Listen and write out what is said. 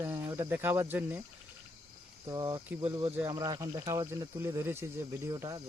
ওটা দেখাবার জন্যে। তো কি বলবো যে আমরা এখন দেখাবার জন্য তুলে ধরেছি যে ভিডিওটা।